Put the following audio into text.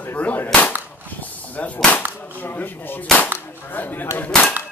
Really? And that's what.